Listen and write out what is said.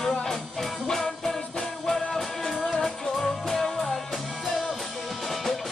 Right. The world tells me what I feel and I don't care what you say of me.